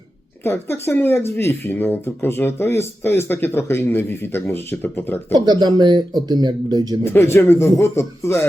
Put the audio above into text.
Tak, tak samo jak z Wi-Fi, no tylko że to jest takie trochę inne Wi-Fi, tak możecie to potraktować. Pogadamy o tym, jak dojdziemy do Dojdziemy do W, to.